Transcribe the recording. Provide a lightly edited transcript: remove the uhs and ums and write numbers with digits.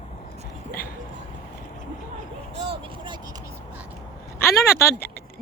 Oh, Mikura GP spot. Ano na to?